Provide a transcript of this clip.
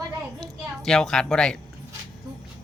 บ่ได้คือแก้ว แจ่วขาดบ่ได้